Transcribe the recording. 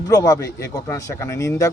তীব্রভাবে এ ঘটনা সেখানে নিন্দা।